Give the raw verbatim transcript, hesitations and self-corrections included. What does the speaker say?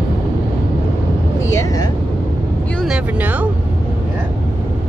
Yeah. You'll never know. Yeah.